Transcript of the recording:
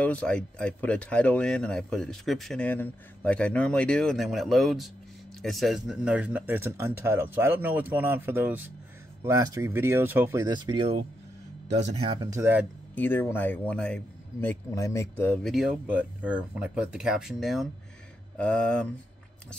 I put a title in and I put a description in, and like I normally do, and then when it loads, it says it's an untitled. So I don't know what's going on for those last three videos. Hopefully this video doesn't happen to that either when I make the video, or when I put the caption down.